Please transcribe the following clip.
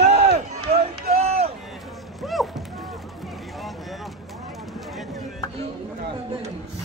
I Luka Grgić.